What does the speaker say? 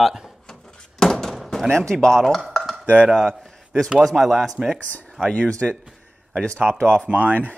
An empty bottle that this was my last mix. I used it. I just topped off mine.